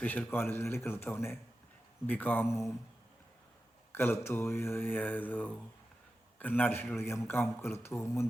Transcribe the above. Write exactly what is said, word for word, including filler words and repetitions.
ಕಾಲೇಜಿನಲ್ಲಿ ಕಲಿತವನೇ. B com ಕಲಿತು, ಇದು ಕರ್ನಾಟಕ ಒಳಗೆ ಎಮ್ ಕಾಮ್ ಕಲಿತು ಮುಂದೆ.